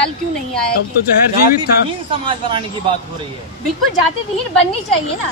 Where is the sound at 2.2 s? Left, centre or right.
Centre.